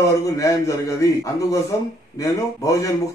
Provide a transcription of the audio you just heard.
వరకు న్యాయం జరగదు. అందుకోసం నేను బహుజన్.